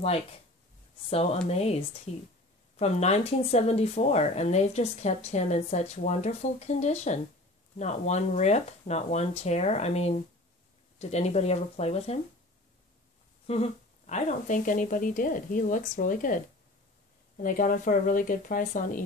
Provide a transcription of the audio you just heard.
Like, so amazed. He from 1974, and they've just kept him in such wonderful condition. Not one rip, not one tear. I mean, did anybody ever play with him? I don't think anybody did. He looks really good. And I got him for a really good price on